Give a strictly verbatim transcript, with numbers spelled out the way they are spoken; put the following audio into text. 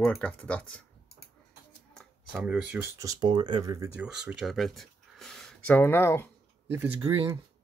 Work after that. Some use used to spoil every videos which I made. So now, if it's green,